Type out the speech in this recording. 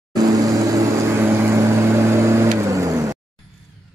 (no speech)